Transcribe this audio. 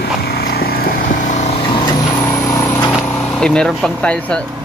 Eh, meron pang tile sa.